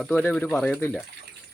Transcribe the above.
വരെ ഇവർ പറയത്തില്ല.